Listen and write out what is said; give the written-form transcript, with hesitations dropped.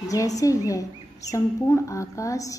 जैसे यह संपूर्ण आकाश।